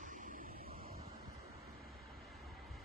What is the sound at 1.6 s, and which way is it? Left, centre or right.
Vehicle, left.